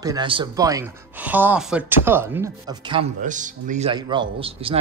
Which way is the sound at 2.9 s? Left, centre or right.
Right.